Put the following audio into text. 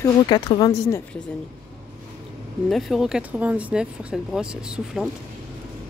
9,99 € les amis. 9,99 € pour cette brosse soufflante.